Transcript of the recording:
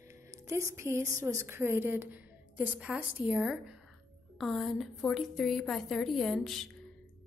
This piece was created this past year on 43 by 30 inch.